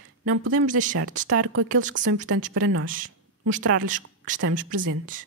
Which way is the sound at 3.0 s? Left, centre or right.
Right.